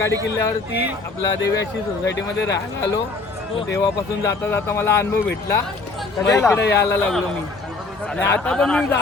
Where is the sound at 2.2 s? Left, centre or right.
Left.